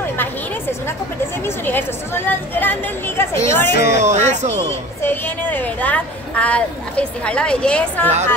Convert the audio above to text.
Imagínense, es una competencia de Miss Universo. Estas son las grandes ligas, señores. Eso, eso. Aquí se viene de verdad a festejar la belleza,